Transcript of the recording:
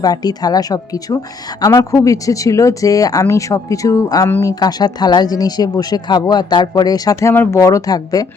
বাটি, থালা সব কিছু। আমার খুব ইচ্ছে ছিল যে আমি সব কিছু আমি কাঁসার থালার জিনিসে বসে খাবো, আর তারপরে সাথে আমার বড় থাকবে।